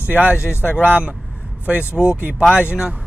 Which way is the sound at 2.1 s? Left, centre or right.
Right.